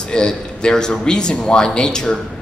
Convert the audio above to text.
There's a reason why nature